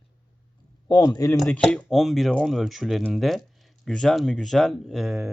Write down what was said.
10 elimdeki 11'e 10 ölçülerinde güzel mi güzel.